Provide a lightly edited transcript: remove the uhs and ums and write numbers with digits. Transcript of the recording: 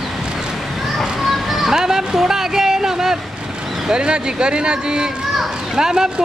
Ma'am ma'am थोड़ा आगे है ना ma'am. Kareena ji, Kareena ji. Ma'am ma'am.